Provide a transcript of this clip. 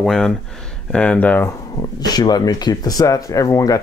Win, and she let me keep the set. Everyone got